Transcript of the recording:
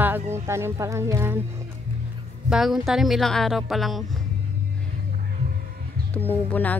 Bagong tanim pa lang yan. Bagong tanim, ilang araw pa lang tumubo na.